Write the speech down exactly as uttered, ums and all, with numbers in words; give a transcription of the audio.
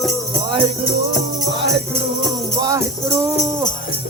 Waheguru Waheguru Waheguru.